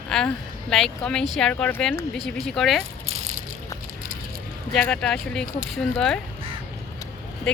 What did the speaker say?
Like, comment, share করবেন বেশি বেশি করে। জায়গাটা আসলে খুব সুন্দর।